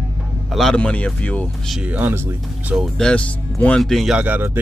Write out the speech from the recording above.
A lot of money in fuel, shit, honestly. So that's one thing y'all gotta think.